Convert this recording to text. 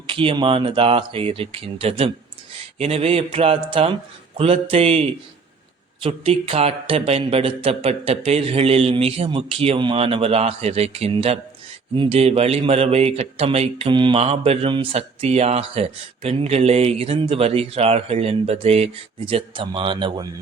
முக்கியமானதாக இருக்கின்றது. எனவே எப்ராத்தா குலத்தை சுட்டிக்காட்ட பயன்படுத்தப்பட்ட பெயர்களில் மிக முக்கியமானவராக இருக்கின்றார். இன்று வழிமரபை கட்டமைக்கும் மாபெரும் சக்தியாக பெண்களே இருந்து வருகிறார்கள் என்பதே நிஜத்தமான உண்மை.